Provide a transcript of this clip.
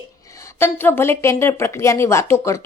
તંત્ર ભલે ટેન્ડર પ્રક્રિયાની વાતો કરતું.